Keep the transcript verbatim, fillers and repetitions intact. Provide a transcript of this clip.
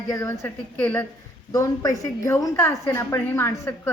आजी आजोबांसाठी केलं, दोन पैसे घेऊन का असेना, पण ही माणसं.